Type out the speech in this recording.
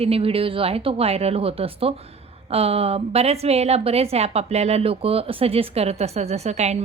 Video जो आहे तो व्हायरल होत असतो. बऱ्याच वेळेला बरेच ॲप आपल्याला लोक सजेस्ट करत असतात, जसं काइन.